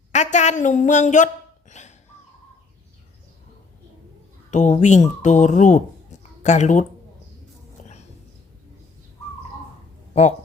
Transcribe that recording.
อาจารย์หนุ่มเมืองยศ ตัววิ่งตัวรูดกะลุด ออก